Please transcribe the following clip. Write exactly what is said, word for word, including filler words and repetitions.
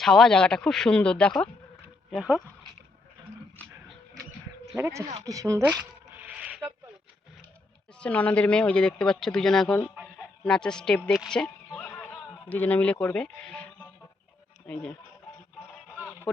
ছাওয়া জায়গাটা খুব সুন্দর, দেখো দেখো, দেখেছো কি সুন্দর। এসছে ননদের মেয়ে, ওই যে দেখতে পাচ্ছ দুজনে এখন নাচের স্টেপ দেখছে, দুজনে মিলে করবে। এই যে।